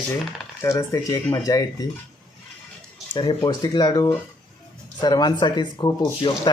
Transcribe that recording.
तरच त्याची एक मजा येते. तर हे पौष्टिक लाडू सर्वांसाठीच खूप उपयुक्त.